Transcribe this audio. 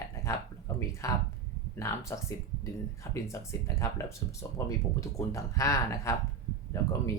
นะครับแล้วก็มีคราบน้ำศักดิ์สิทธิ์ดินคราบดินศักดิ์สิทธิ์นะครับ แล้วส่วนผสมก็มีผงพุทธคุณทั้ง 5 นะครับ แล้วก็มี